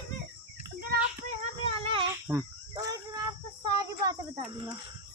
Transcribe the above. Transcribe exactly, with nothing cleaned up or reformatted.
अगर आपको यहाँ पे आना है तो मैं आपको सारी बातें बता दूंगा।